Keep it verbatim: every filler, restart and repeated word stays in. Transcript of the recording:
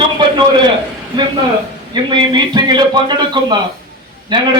ഉടുമ്പന്നൂര് നിന്ന് ഇന്ന് ഈ മീറ്റിംഗിൽ പങ്കെടുക്കുന്ന ഞങ്ങളുടെ.